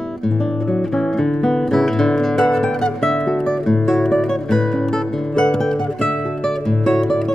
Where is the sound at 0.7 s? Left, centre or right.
Centre.